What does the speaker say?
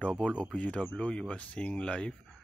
Double OPGW you are seeing live.